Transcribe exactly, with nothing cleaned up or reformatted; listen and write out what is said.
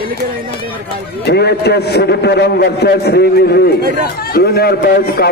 G H S Siripuram versus Srinidhi junior boys.